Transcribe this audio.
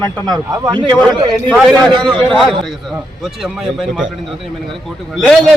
అంటున్నారు. ఇంకెవరు? వచ్చి అమ్మాయి అబ్బాయిని మాట్లాడిన తర్వాత ఏమైనా కానీ కోర్టు. లేదు.